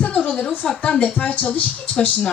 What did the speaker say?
Sen oralara ufaktan detay çalış, hiç başını.